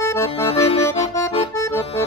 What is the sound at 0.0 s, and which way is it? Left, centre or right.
Accordion, centre.